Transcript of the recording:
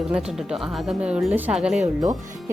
തീർന്നിട്ടുണ്ട് കേട്ടോ. ആകെ മുകളിൽ ശകലേ ഉള്ളൂ.